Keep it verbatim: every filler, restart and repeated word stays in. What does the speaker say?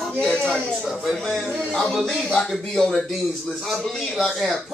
That type of stuff, amen. I believe I can be on a dean's list. I believe I can have.